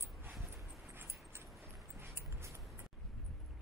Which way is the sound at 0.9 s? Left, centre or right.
Right.